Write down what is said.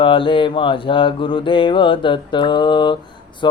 आले माझ्या गुरुदेव दत्त.